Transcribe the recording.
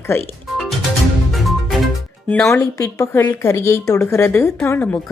நாளை பிற்பகல் கரையை தொடுகிறது தாழமுக்கம்.